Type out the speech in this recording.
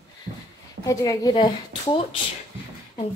Had to go get a torch and